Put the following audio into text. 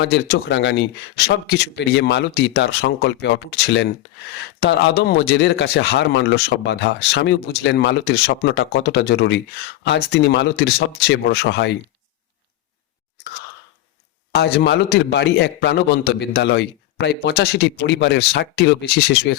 সমাজের চোখ রাঙানি সবকিছু পেরিয়ে মালতী তার সংকল্পে অটুট ছিলেন। তার আদম্য জেদের কাছে হার মানল সব বাধা। স্বামীও বুঝলেন মালতীর স্বপ্নটা কতটা জরুরি। আজ তিনি মালতীর সবচেয়ে বড় সহায়। আজ মালতীর বাড়ি এক প্রাণবন্ত বিদ্যালয়। প্রায় ৮৫টি পরিবারের ৬০টিরও বেশি শিশু।